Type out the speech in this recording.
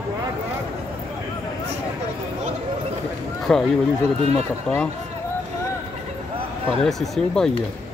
Caiu ali o jogador do Macapá. Parece ser o Bahia.